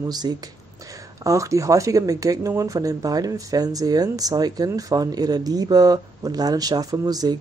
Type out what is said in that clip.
Musik. Auch die häufigen Begegnungen von den beiden im Fernsehen zeugen von ihrer Liebe und Leidenschaft für Musik.